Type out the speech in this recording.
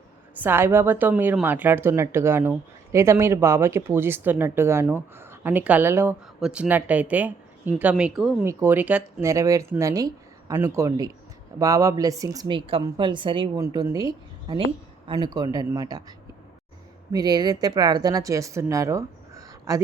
సాయిబాబాతో మీరు మాట్లాడుతున్నట్టుగాను లేదా మీరు బాబాకి పూజిస్తున్నట్టుగాను అని కలలో వచ్చినట్టయితే ఇంకా మీకు మీ కోరిక నెరవేరుతుందని అనుకోండి. బాబా బ్లెస్సింగ్స్ మీకు కంపల్సరీ ఉంటుంది అని అనుకోండి అనమాట. మీరు ఏదైతే ప్రార్థన చేస్తున్నారో అది.